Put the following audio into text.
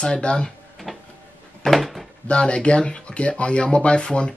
Side down, put it down again, okay, on your mobile phone.